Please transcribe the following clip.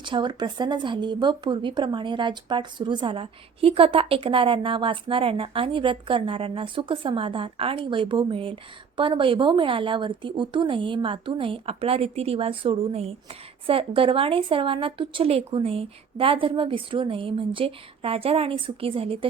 तिच्यावर प्रसन्न झाली व पूर्वीप्रमाणे राजपाट सुरू झाला. ही कथा ऐकणाऱ्यांना, वाचणाऱ्यांना आणि व्रत करणाऱ्यांना सुख, समाधान आणि वैभव मिळेल. पण वैभव मिळाल्यावरती उतू नये, मातू नये, आपला रीतिरिवाज सोडू नये, गर्वाने सर्वांना तुच्छ लेखू नये, दानधर्म विसरू नये. म्हणजे राजा राणी सुखी झाली.